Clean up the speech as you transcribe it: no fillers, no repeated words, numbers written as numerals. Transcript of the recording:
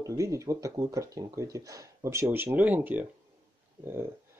Увидеть вот такую картинку. Эти вообще очень легенькие.